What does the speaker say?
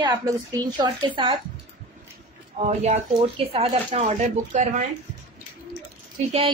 आप लोग स्क्रीनशॉट के साथ और या कोड के साथ अपना ऑर्डर बुक करवाएं, ठीक है।